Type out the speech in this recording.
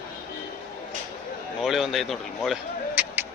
ಮೌಳಿ ಒಂದು ಐತೆ ನೋಡ್ರಿ ಮೌಳಿ.